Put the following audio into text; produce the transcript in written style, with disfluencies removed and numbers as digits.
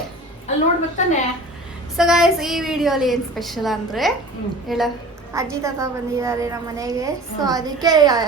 ಅಲ್ಲಿ ನೋಡ್ಬೇಕು ತಾನೆ. ಸೊ ಗೈಸ್, ಈ ವಿಡಿಯೋಲಿ ಏನು ಸ್ಪೆಷಲ್ ಅಂದರೆ, ಹೇಳ, ಅಜ್ಜಿ ತಾತ ಬಂದಿದ್ದಾರೆ ನಮ್ಮ ಮನೆಗೆ. ಸೊ ಅದಕ್ಕೆ.